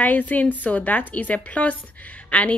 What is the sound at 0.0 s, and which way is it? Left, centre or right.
A woman's voice, left.